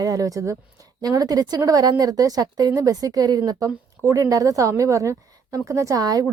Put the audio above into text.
ആലോചിച്ചത്. ഞങ്ങൾ തിരിച്ചിങ്ങോട്ട് വരാൻ നേരത്ത് ശക്തരിൽ നിന്ന് ബസ്സിൽ കയറിയിരുന്നപ്പം കൂടെ ഉണ്ടായിരുന്ന സൗമ്യ പറഞ്ഞു, നമുക്കെന്നാൽ ചായ.